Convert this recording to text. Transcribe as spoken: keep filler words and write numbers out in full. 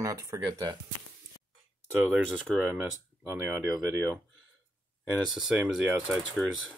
Not to forget that. So there's a screw I missed on the audio video, and it's the same as the outside screws.